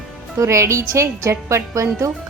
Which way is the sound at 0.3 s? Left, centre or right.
Right.